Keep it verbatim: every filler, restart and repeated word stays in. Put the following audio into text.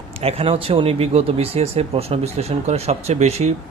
এখানে হচ্ছে উনি বিগত বিসিএস এ প্রশ্ন বিশ্লেষণ করে সবচেয়ে বেশি।